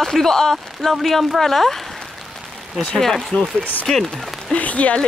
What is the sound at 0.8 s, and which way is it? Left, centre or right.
Speech, centre.